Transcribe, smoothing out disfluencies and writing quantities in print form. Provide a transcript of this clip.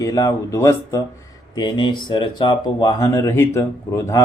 केला उद्ध्वस्त. तेने सरचाप वाहनरहित क्रोधा.